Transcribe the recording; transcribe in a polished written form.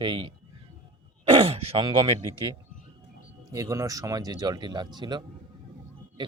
সেই সঙ্গমের দিকে এগোনোর সময় যে জলটি লাগছিল।